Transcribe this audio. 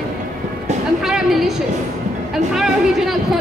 Amhara militias, Amhara Regional.